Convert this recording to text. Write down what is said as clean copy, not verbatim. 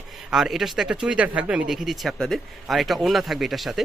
আর এটার সাথে একটা চুড়িদার থাকবে, আমি দেখিয়ে দিচ্ছি আপনাদের। আর একটা ওড়না থাকবে এটার সাথে।